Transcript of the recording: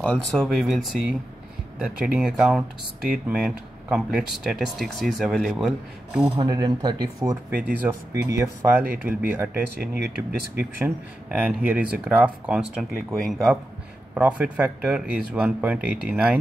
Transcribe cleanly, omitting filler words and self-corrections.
Also we will see the trading account statement, complete statistics is available. 234 pages of PDF file, it will be attached in YouTube description. And here is a graph constantly going up. Profit factor is 1.89.